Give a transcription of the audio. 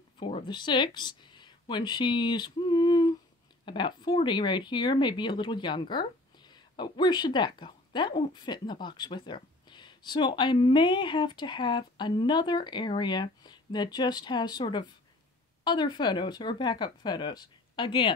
4 of the 6, when she's about 40 right here, maybe a little younger. Where should that go? That won't fit in the box with her. So I may have to have another area that just has sort of other photos or backup photos. Again,